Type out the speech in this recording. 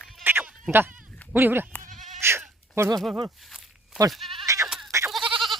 இந்தா, ஓடி ஓடி ஓடு ஓடு ஓடு ஓடு.